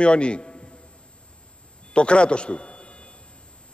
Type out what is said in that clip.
Μειώνει το κράτος του.